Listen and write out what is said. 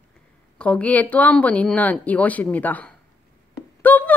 거기에 또 한 번 있는 이것입니다.